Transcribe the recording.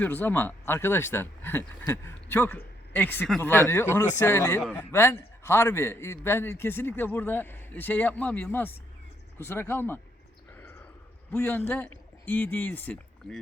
Ama arkadaşlar çok eksik kullanıyor, onu söyleyeyim. Ben harbi, ben kesinlikle burada şey yapmam Yılmaz. Kusura kalma. Bu yönde iyi değilsin.